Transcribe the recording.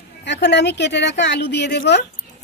এখন আমি কেটে রাখা আলু দিয়ে দেব।